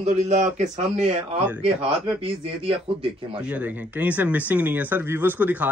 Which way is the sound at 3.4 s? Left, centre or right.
Centre.